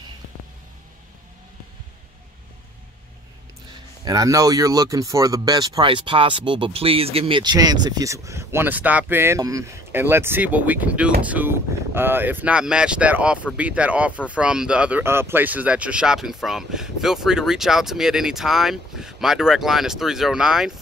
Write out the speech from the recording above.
And I know you're looking for the best price possible, but please give me a chance if you want to stop in, and let's see what we can do to, if not match that offer, beat that offer from the other places that you're shopping from. Feel free to reach out to me at any time. My direct line is 309.